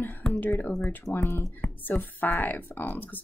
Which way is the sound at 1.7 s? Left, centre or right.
Left.